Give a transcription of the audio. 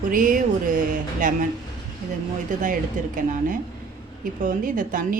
ஒரே ஒரு லெமன் இது தான் எடுத்திருக்கேன் நான். இப்போ வந்து இந்த தண்ணி.